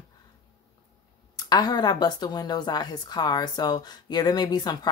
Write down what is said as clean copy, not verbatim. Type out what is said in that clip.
I heard I bust the windows out his car. So yeah, there may be some